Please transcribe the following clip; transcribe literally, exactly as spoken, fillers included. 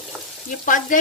ये पक गए।